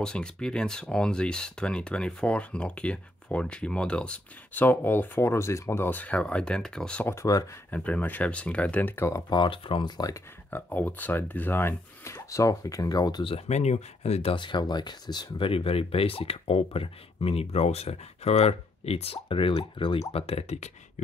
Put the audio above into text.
Experience on these 2024 Nokia 4G models. So all four of these models have identical software and pretty much everything identical apart from like outside design. So we can go to the menu and it does have like this very, very basic Opera mini browser. However, it's really, really pathetic.